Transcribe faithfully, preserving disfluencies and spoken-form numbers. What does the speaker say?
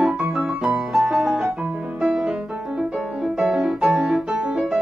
(no speech)